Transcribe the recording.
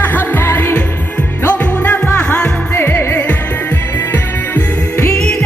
한 말이 너무나 많은데.